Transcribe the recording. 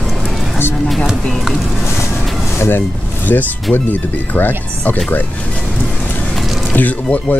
And then I got a baby. And then this would need to be, correct? Yes. Okay, great. What?